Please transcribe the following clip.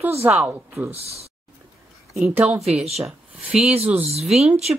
Altos. Então, veja, fiz os 20